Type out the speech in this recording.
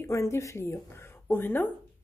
وعندي الفليو. وهنا.